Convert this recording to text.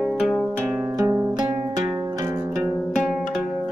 (no speech)